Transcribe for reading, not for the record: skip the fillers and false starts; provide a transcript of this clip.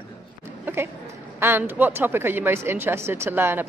Okay. And what topic are you most interested to learn about?